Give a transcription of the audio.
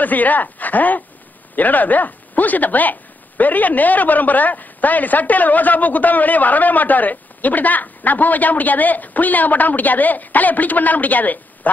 செய்யற? என்னடா அது? பூசு தப்பு. பெரிய நேரு பரம்பரை. தாயலி சட்டையில ரோசா பூ குத்தாம வெளியே வரவே மாட்டாரு. இப்படிதான் நான் பூ வச்சாலும் பிடிக்காது, புளி நாங்க போட்டாலும் பிடிக்காது, தலையை பிடிச்சு பண்ணாலும் பிடிக்காது.